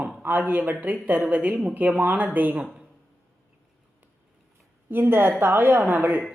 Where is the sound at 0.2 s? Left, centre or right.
Right.